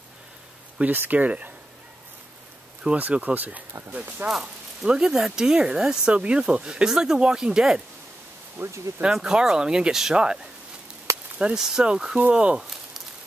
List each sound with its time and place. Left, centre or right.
0.7 s speech: right
3.0 s speech: right
4.3 s speech: centre
8.6 s speech: right
9.0 s speech: centre